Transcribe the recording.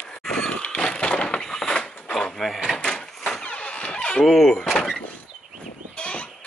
Oh man. Ooh.